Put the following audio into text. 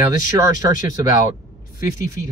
Now this Starship's about 50 feet